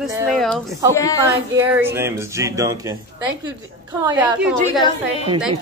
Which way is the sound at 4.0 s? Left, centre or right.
Centre.